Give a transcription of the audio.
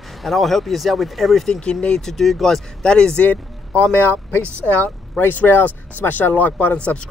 And I'll help you out with everything you need to do, guys. That is it. I'm out. Peace out. Race Rails. Smash that like button. Subscribe.